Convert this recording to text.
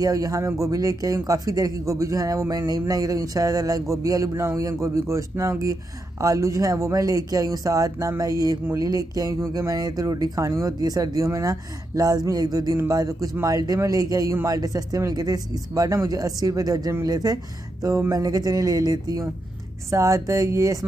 और यहाँ मैं गोभी लेके आई हूँ। काफ़ी देर की गोभी जो है ना वो मैंने नहीं बनाई, तो इंशाअल्लाह गोभी आलू बनाऊँगी या गोभी गोश्त बनाऊँगी। आलू जो है वो मैं लेके आई हूँ, साथ ना मैं ये एक मूली लेके आई हूँ, क्योंकि मैंने तो रोटी खानी होती है सर्दियों में ना लाजमी 1-2 दिन बाद। कुछ माल्टे मैं लेके आई हूँ, माल्टे सस्ते मिल गए थे इस बार ना, मुझे 80 रुपये दर्जन मिले थे, तो मैंने कहा चलिए ले लेती हूँ। साथ ये।